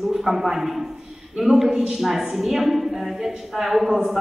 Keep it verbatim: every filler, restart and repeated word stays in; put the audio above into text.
В компании. Немного лично о себе. Я читаю около ста.